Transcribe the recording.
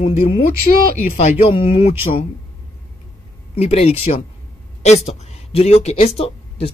Confundir mucho y falló mucho mi predicción. Esto, yo digo que esto.